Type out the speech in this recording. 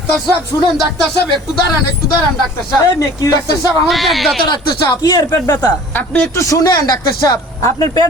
Doctor সাহেব শুনেন, doctor সাহেব একটু দাঁড়ান, একটু দাঁড়ান ডাক্তার সাহেব। এই মেয়ে, কি হয়েছে? ডাক্তার সাহেব, আমার পেট ব্যথা ডাক্তার সাহেব। কি এর পেট ব্যথা? আপনি একটু শুনেন ডাক্তার সাহেব। আপনার পেট।